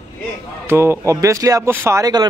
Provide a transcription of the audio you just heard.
तो ऑब्वियसली आपको सारे कलर।